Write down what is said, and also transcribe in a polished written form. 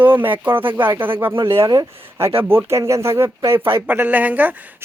Mac করা থাকবে, আরেকটা থাকবে আপনার লেয়ারের, আরেকটা boat can can থাকবে, প্রায় 5 পার্টের লেহেঙ্গা।